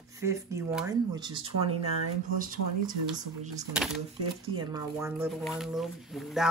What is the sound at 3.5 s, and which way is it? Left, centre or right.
Speech, centre.